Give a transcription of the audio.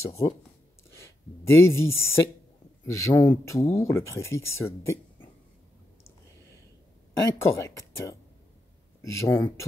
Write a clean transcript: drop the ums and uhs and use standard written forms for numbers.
Re. Dévisser, j'entoure le préfixe D. Incorrect. J'entoure.